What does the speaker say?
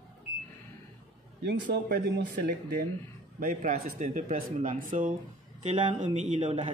Yung soak, pwede mo select din by process din. Pe-press mo lang. So, kailangan umiilaw lahat.